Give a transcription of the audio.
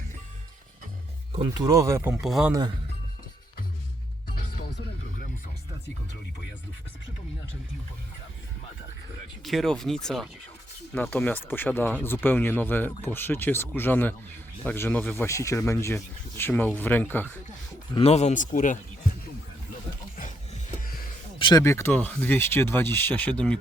Konturowe, pompowane. Sponsorem programu są stacje kontroli pojazdów z przypominaczem i upominkami. Matak. Kierownica natomiast posiada zupełnie nowe poszycie skórzane, także nowy właściciel będzie trzymał w rękach nową skórę. Przebieg to 227.